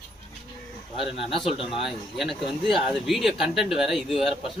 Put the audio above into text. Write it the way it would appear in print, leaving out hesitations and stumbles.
பாரு, நான் என்ன சொல்றேன்னா, எனக்கு வந்து அது வீடியோ கண்டென்ட் வேற, இது வேற. பர்சனல்.